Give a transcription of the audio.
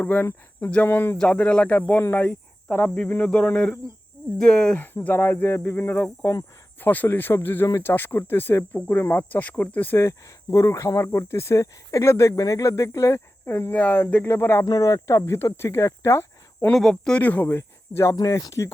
করবেন। যেমন যাদের এলাকায় বন নাই, তারা বিভিন্ন ধরনের যে যারা যে বিভিন্ন রকম ফসলি সবজি জমি চাষ করতেছে, পুকুরে মাছ চাষ করতেছে, গরুর খামার করতেছে, এগুলো দেখবেন। এগুলো দেখলে দেখলে পরে আপনারও একটা ভিতর থেকে একটা অনুভব তৈরি হবে যে আপনি কী।